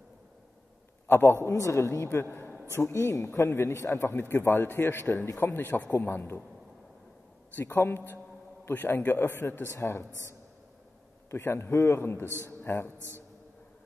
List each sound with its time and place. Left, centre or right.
1.0 s a man's voice: left
7.5 s a man's voice: left
11.2 s a man's voice: left